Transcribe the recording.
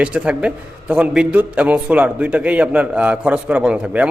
রেস্টে থাকবে, তখন বিদ্যুৎ এবং সোলার দুইটাকেই আপনার খরচ করা বন্ধ থাকবে।